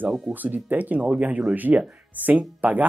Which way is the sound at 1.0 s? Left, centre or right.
Right.